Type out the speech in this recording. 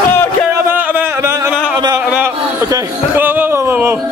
Okay, I'm out, I'm out, I'm out, I'm out, I'm out, I'm out. Okay. Whoa, whoa, whoa, whoa, whoa.